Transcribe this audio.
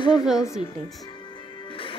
Vou ver os itens.